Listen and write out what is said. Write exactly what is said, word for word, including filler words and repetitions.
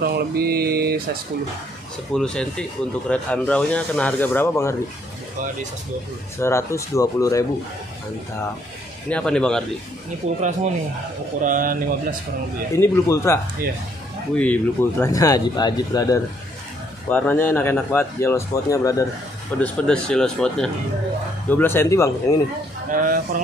Kurang lebih size sepuluh. sepuluh sentimeter untuk red andrau-nya kena harga berapa Bang Ardi? Buka di seratus dua puluh. seratus dua puluh ribu. Mantap. Ini apa nih Bang Ardi? Ini Pulchra semua nih, ukuran lima belas kurang lebih ya. Ini Blue Pulchra? Iya. Wih, Blue Pulchranya ajib-ajib brother. Warnanya enak-enak banget, yellow spotnya brother. Pedes-pedes yellow spotnya. dua belas sentimeter Bang yang ini. Eh, kurang